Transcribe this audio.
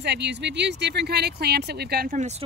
We've used different kind of clamps that we've gotten from the store.